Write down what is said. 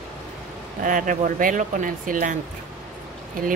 Para revolverlo con el cilantro. El